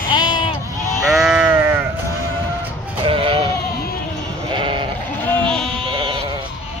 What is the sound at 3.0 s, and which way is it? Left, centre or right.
Sheep, right.